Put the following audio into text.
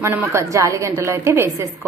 మనం ఒక జాలి గంటలో అయితే వేసేసుకోవాలి.